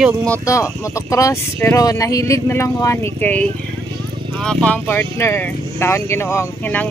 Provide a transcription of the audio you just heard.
Yung motocross, pero nahilig na lang ko ani kay ang ako ang partner taon Ginoo hinang.